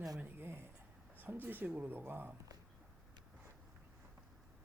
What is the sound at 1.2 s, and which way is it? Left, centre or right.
Speech, right.